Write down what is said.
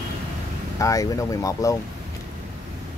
Rồi Windows 11 luôn.